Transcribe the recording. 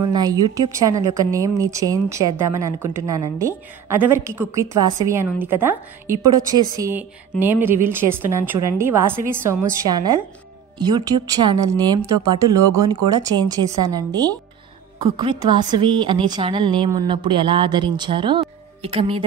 నా YouTube channel యొక్క నేమ్ని change చేద్దామని అనుకుంటున్నానండి. అదివరకు కుక్ విత్ వాసవి అని ఉంది కదా, ఇప్పుడు వచ్చేసి నేమ్ని రివీల్ చేస్తున్నాను చూడండి. Vasavi Somu's channel. YouTube channel నేమ్తో పాటు లోగోని కూడా చేంజ్ చేశానండి. కుక్ విత్ వాసవి అనే ఛానల్ నేమ్ ఉన్నప్పుడు ఎలా ఆదరించారో ఇక మీద